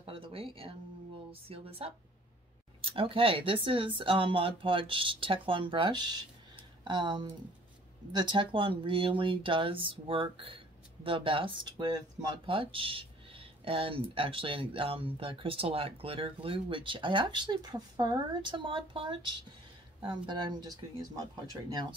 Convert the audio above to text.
Out of the way, and we'll seal this up. Okay, this is a Mod Podge Techlon brush. The Techlon really does work the best with Mod Podge, and actually the Crystalac glitter glue, which I actually prefer to Mod Podge, but I'm just going to use Mod Podge right now.